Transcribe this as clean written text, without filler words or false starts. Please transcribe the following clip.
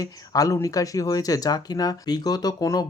আলু নিকাশি হয়েছে, যা কিনা বিগত কোনো।